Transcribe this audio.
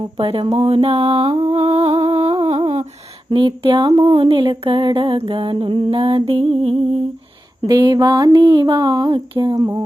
పరమునా నిత్యము నిలకడగానున్నది. దేవాని వాక్యము.